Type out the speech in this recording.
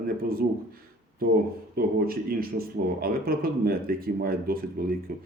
Не про звук того чи іншого слова, але про предмет, який має досить велику.